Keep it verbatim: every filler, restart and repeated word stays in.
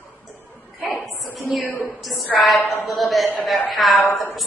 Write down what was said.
Okay, so can you describe a little bit about how the